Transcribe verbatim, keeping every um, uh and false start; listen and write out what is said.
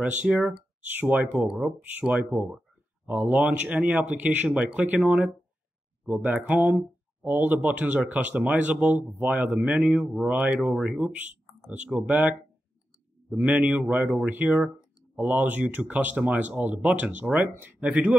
Press here, swipe over, oh, swipe over. Uh, launch any application by clicking on it. Go back home. All the buttons are customizable via the menu right over here. Oops, let's go back. The menu right over here allows you to customize all the buttons. All right. Now, if you do